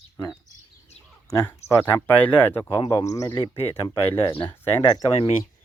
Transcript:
นะก็ทำไปเรื่อยเจ้าของบอกไม่รีบพี่ทำไปเรื่อยนะแสงแดดก็ไม่มี